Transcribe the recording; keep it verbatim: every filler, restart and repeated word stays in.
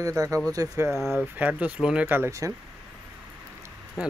দেখাবো হচ্ছে ফেরদৌস লোনের কালেকশন। হ্যাঁ।